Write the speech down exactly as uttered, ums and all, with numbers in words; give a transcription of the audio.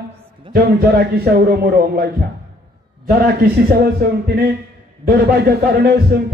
Chwng jora kisa uro muro onglaikha, jora kisisa o chwng tini দুর্ভাগ্য কারণে chwng।